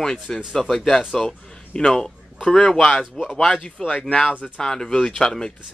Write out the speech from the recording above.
Points and stuff like that. So, you know, career-wise, why do you feel like now's the time to really try to make this